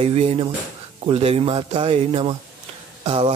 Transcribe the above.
નમઃ, કુલદેવી માતાએ નમઃ. આવા.